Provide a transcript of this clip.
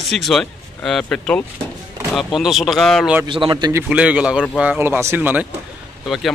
6 হয় পেট্ৰল। 1500 টকা লোৱাৰ পিছত আমাৰ টেংকি ফুলেই হৈ গ'ল, আগৰ পৰা অলপ আছিল মানে। তো বাকী।